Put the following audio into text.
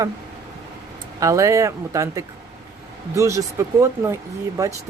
Але мутантик дуже спекотно і, бачите,